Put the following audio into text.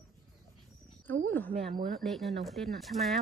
អូនោះមានអាមួយនោះដេកនៅនោះទៀតណាឆ្មា។